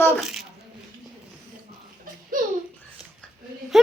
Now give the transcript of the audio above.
Bak.